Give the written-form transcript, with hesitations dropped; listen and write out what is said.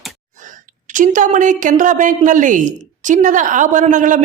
ಚಿಂತಾಮಣಿ ಕೆನರಾ ಬ್ಯಾಂಕ್ನಲ್ಲಿ ಚಿನ್ನದ ಆಭರಣಗಳ.